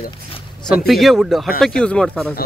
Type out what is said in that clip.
ಸಂಪಿಗೆ wood ಹಟ್ಟಕ್ಕೆ use ಮಾಡ್ತಾರ.